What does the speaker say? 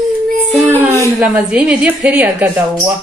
ძალიან ლამაზია, იმედია ფერი არ გადაუვა.